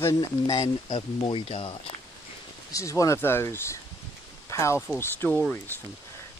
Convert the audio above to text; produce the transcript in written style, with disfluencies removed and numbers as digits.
Seven Men of Moidart. This is one of those powerful stories from